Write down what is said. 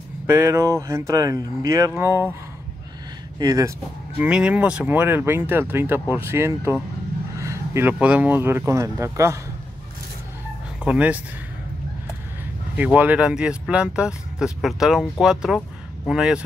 Pero entra el invierno y mínimo se muere el 20 al 30%. Y lo podemos ver con el de acá, con este. Igual eran 10 plantas, despertaron 4, una ya se